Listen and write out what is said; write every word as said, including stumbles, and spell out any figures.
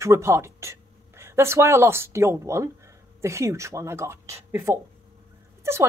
To repot it. That's why I lost the old one, the huge one I got before. This one.